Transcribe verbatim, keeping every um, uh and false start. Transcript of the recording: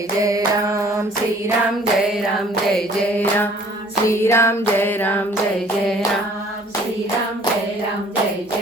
Jai Ram Shriram Jai Ram Jai Jai Ram Shriram Jai Ram Jai Jai Ram Shriram Jai Ram Jai.